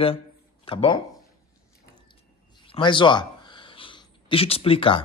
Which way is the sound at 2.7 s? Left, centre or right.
Centre.